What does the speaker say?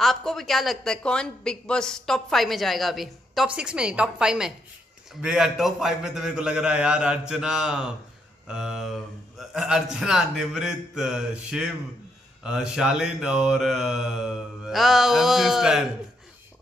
आपको भी क्या लगता है कौन big boss top 5 में जाएगा अभी? टॉप 6 में नहीं, टॉप 5 में। भैया टॉप 5 में तो मेरे को लग रहा है यार अर्चना, निमृत, शिव, शालीन और MC Stan.